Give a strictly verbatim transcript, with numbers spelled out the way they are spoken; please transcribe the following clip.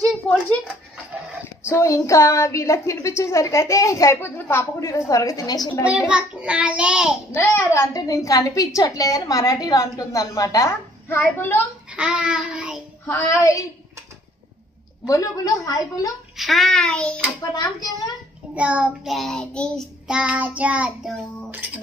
ఫోల్జీ. So ఇంకా వీళ్ళకి తినిపించేసరికి అయితే ఇంకా అయిపోతుంది. పాప కూడా ఈరోజు త్వరగా తినేసింది. అంటే నేను కనిపించట్లేదని మరాఠీలో అంటుంది అనమాట. హాయ్ బోలో. హాయ్. హాయ్ బోలో బోలో హాయ్ బోలో. హాయ్. आपका नाम क्या है?